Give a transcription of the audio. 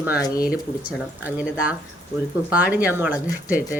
മാങ്ങയിൽ പുളിച്ചണം. അങ്ങനെ ദാ ഒരുപാട് ഞാൻ മുളക് ഇട്ടിട്ട്.